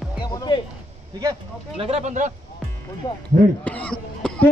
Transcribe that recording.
ठीक है, लग रहा है 15। रेडी।